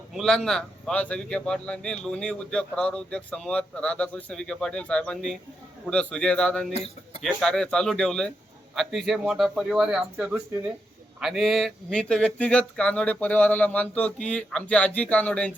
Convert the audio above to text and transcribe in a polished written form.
मुलांना बाळासाहेब विखे पाटलांनी लोणी उद्योग प्रवरा उद्योग समूहात राधाकृष्ण विखे पाटील साहेबांनी, पुढे सुजय दादांनी हे कार्य चालू ठेवलंय. अतिशय मोठा परिवार आहे आमच्या दृष्टीने आणि मी तर व्यक्तिगत कानोडे परिवाराला मानतो की आमची आजी कानोड्यांची.